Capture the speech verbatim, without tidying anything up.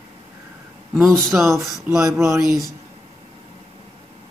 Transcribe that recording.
Most of libraries.